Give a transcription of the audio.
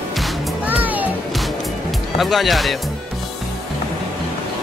अब कहाँ जा रहे हो?